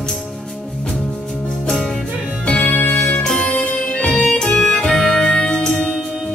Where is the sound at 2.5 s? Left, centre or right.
Left.